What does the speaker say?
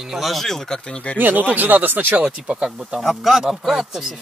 Не ложил и как-то не горю. Не, ну тут же надо сначала типа как бы там обкатку пройти.